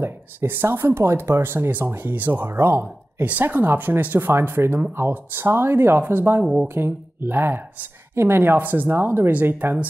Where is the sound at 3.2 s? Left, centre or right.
Right.